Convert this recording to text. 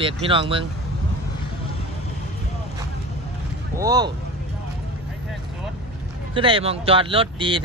เบียดพี่น้องเมือง โอ้ คือได้หม่องจอดรถดี